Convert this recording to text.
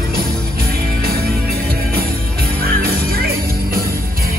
On the street.